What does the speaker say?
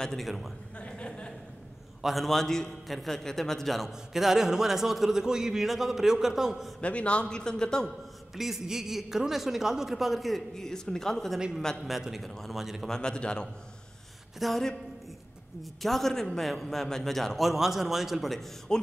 मैं तो नहीं करूँगा। और हनुमान जी कहते हैं मैं तो जा रहा हूँ। कहते हैं अरे हनुमान ऐसा मत करो, देखो ये वीणा का मैं प्रयोग करता हूँ, मैं भी नाम कीर्तन करता हूँ, प्लीज़ ये करो ना, इसको निकाल दो कृपा करके, ये इसको निकालो। कहते नहीं मैं तो नहीं करूँगा। हनुमान जी ने कहा मैं तो जा रहा हूँ। कहते अरे क्या करने, मैं जा रहा हूँ। और वहाँ से हनुमान जी चल पड़े। उन